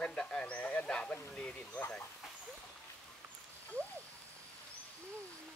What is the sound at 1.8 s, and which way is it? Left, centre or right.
Speech, left.